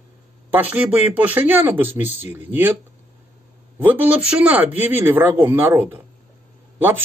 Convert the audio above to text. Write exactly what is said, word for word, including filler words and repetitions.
Пошли бы и Пашиняна бы сместили? Нет. Вы бы Лапшина объявили врагом народа. Лапшина.